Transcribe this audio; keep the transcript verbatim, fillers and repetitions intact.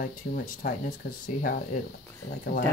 Like too much tightness, 'cause see how it like allows.